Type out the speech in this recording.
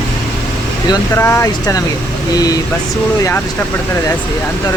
ಇದೊಂಥರ ಇಷ್ಟ ನಮಗೆ. ಈ ಬಸ್ಸುಗಳು ಯಾರು ಇಷ್ಟಪಡ್ತಾರೆ ಜಾಸ್ತಿ ಅಂಥವ್ರು.